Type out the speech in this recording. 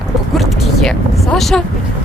Бо куртки є. Саша.